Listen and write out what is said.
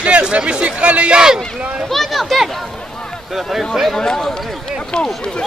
שמישהו יקרא ליהו!